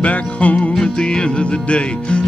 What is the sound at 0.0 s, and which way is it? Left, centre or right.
Music, left.